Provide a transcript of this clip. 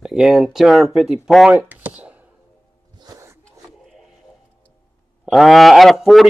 Again, 250 points. Out of 40.